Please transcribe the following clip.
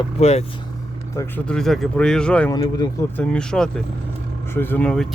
Капець. Так що, друзяки, проїжджаємо, не будемо хлопцям мішати. Щось воно.